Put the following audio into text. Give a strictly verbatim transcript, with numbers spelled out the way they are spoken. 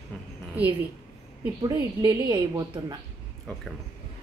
ఇవి ఇప్పుడు ఇడ్లీలు వేయబోతున్నా. ఓకే అమ్మా.